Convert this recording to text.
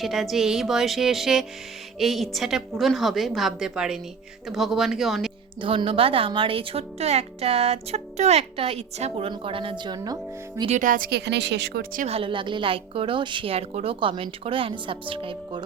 সেটা যে এই বয়সে এসে এই ইচ্ছাটা পূরণ হবে ভাবতে পারিনি। তো ভগবানকে অনেক ধন্যবাদ আমার এই ছোট্ট একটা ইচ্ছা পূরণ করানোর জন্য। ভিডিওটা আজকে এখানে শেষ করছি। ভালো লাগলে লাইক করো, শেয়ার করো, কমেন্ট করো অ্যান্ড সাবস্ক্রাইব করো।